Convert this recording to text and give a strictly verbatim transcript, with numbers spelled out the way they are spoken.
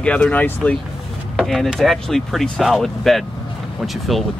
Together nicely, and it's actually pretty solid bed once you fill it with.